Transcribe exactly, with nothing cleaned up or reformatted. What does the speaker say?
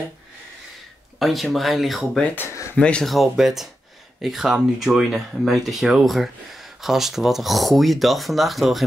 Antje en Marijn liggen op bed. Meestal ligt al op bed. Ik ga hem nu joinen. Een metertje hoger. Gast, wat een goede dag vandaag. Dat we geen